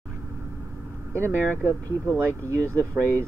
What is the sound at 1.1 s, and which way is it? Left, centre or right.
Speech, right.